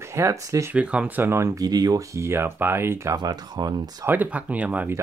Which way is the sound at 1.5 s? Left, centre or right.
Right.